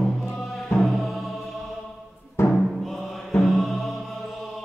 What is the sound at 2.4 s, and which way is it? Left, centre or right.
Timpani, left.